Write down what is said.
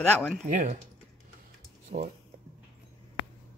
That one. Yeah. So.